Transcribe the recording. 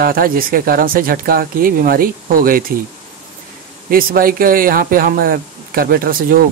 था, जिसके कारण से झटका की बीमारी हो गई थी। इस बाइक यहाँ पे हम कार्बोरेटर से जो